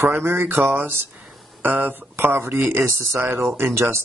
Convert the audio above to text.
Primary cause of poverty is societal injustice.